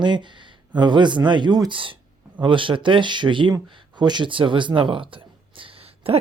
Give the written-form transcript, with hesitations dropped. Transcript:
Визнають лише те, що їм хочеться визнавати. Так.